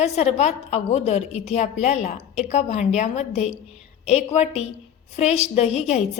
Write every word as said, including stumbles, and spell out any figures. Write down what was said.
तर सर्वात अगोदर इथे आपल्याला एका भांड्यामध्ये एक वाटी फ्रेश दही घ्यायचं.